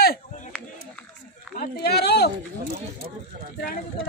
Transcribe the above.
तैयार हो?